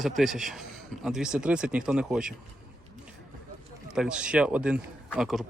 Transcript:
Тисяч. А 230 ніхто не хоче. Так, ще один, а, кажу,